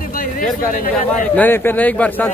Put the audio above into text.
फिर करेंगे हमारे। नहीं, फिर नहीं, एक बार चांस।